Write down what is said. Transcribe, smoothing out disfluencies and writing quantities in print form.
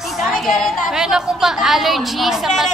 Meron akong pang allergy sa mata.